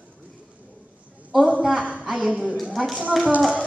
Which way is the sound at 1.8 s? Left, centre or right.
Right.